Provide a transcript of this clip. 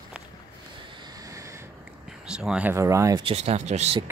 So I have arrived just after 6